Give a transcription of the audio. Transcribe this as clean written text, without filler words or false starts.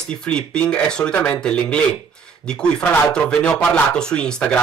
Flipping è solitamente Lenglet, di cui fra l'altro ve ne ho parlato su Instagram.